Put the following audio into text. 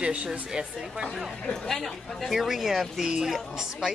Dishes at City Bar Grill. Here we have the spicy.